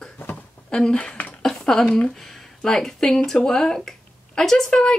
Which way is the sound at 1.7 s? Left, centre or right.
Centre.